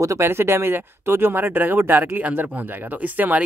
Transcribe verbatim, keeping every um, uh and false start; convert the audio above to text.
वो तो पहले से डैमेज है, तो जो हमारा ड्रग है वो डायरेक्टली अंदर पहुंच जाएगा। तो इससे हमारी।